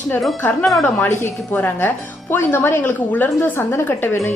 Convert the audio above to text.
கிருஷ்ணரும் கர்ணனோட மாளிகைக்கு போறாங்க. போய் இந்த மாதிரி எங்களுக்கு உலர்ந்த சந்தனக்கட்டை வேணும்.